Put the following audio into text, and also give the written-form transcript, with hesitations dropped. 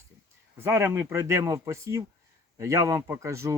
Зараз ми пройдемо в посів, я вам покажу.